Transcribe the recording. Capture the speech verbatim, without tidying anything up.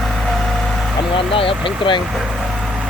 ทำงานได้ครับแข็งแกร่ง